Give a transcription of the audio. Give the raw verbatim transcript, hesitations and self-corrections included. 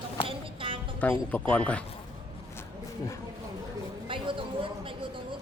ตั้งอุปกรณ์ก่อน ไปอยู่ตรงนู้นไปอยู่ตรงนู้น